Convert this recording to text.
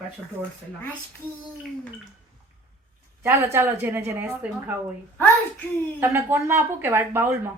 પાછો ઢોળશે, લા. ચાલો ચાલો, જેને જેને આઈસ્ક્રીમ ખાવું હોય. તમને કોનમાં આપું કે વાટ બાઉલમાં?